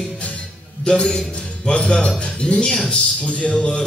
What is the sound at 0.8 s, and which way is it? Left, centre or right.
Music, left.